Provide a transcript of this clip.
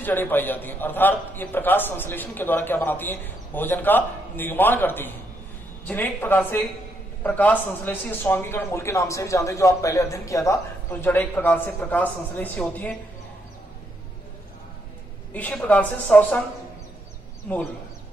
जड़ें पाई जाती हैं, अर्थात ये प्रकाश संश्लेषण के द्वारा क्या बनाती हैं, भोजन का निर्माण करती हैं, जिन्हें एक प्रकार से प्रकाश संश्लेषी स्वांगीकरण मूल के नाम से भी जानते हैं, जो आप पहले अध्ययन किया था। तो जड़ें एक प्रकार से प्रकाश संश्लेषी होती हैं। इसी प्रकार से श्वसन मूल।